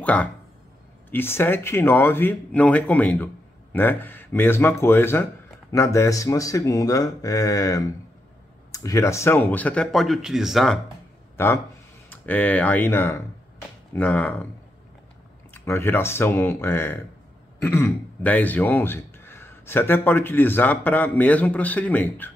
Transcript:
I7 e 9 não recomendo, né? Mesma coisa na 12ª geração, você até pode utilizar, tá? Aí na geração 10 e 11, você até pode utilizar para mesmo procedimento.